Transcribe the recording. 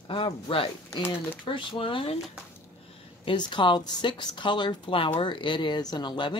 All right, and the first one is called Six Color Flower. It is an 11